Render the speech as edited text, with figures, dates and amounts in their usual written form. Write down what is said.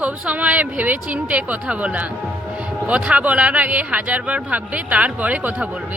সব সময় ভেবেচিন্তে কথা বলা, কথা বলার আগে হাজারবার ভাববে, তারপরে কথা বলবে।